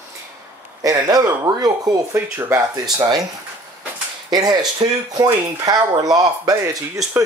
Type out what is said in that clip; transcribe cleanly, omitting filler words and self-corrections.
And another real cool feature about this thing, it has two queen PowerLoft beds. You just push